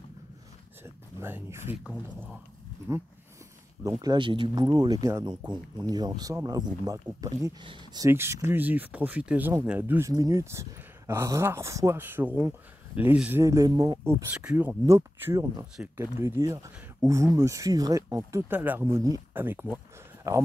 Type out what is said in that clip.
Cet magnifique endroit. Donc là, j'ai du boulot, les gars. Donc on y va ensemble, hein, vous m'accompagnez. C'est exclusif, profitez-en, on est à 12 minutes. Rares fois seront les éléments obscurs, nocturnes, c'est le cas de le dire, où vous me suivrez en totale harmonie avec moi. Alors,